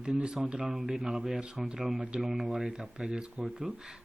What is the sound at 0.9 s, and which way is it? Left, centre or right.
Speech, centre.